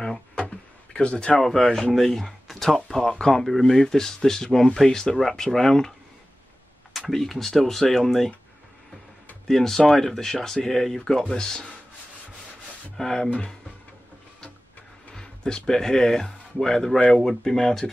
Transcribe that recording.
Now, because the tower version, the top part can't be removed. This is one piece that wraps around, but you can still see on the inside of the chassis here, you've got this this bit here where the rail would be mounted.